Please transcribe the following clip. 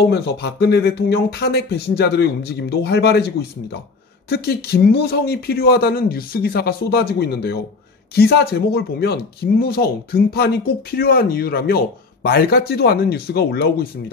오면서 박근혜 대통령 탄핵 배신자들의 움직임도 활발해지고 있습니다. 특히 김무성이 필요하다는 뉴스 기사가 쏟아지고 있는데요. 기사 제목을 보면 김무성 등판이 꼭 필요한 이유라며 말 같지도 않은 뉴스가 올라오고 있습니다.